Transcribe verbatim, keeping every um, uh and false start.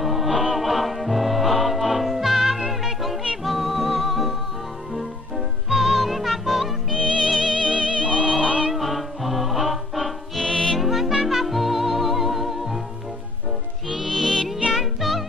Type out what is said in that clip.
心裏同期望，共談共笑，迎看山花風，前人。